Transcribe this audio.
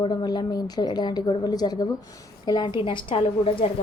వల్ల మీ ఇంట్లో ఎలాంటి గొడవలు జరగవు, ఎలాంటి నష్టాలు కూడా జరగవు.